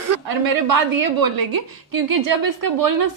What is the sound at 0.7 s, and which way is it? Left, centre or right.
A woman's voice, right.